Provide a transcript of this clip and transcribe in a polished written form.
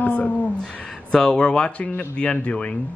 Episode. So we're watching The Undoing.